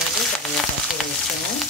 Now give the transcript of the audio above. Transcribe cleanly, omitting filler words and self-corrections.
కరివేపాకు వేసాము.